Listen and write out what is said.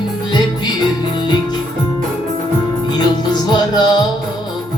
Birlik yıldızlara.